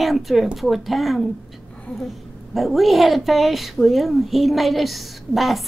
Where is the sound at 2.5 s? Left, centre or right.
Centre.